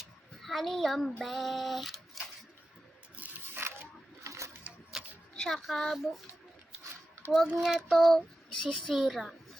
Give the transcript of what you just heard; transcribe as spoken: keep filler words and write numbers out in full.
Honey yumbe. Tsaka, bu- huwag niya to sisira.